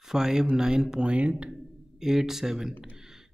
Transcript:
59.87।